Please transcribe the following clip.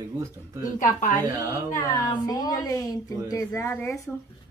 Gustan, pues, Incaparina, Sí, yo le intenté dar eso.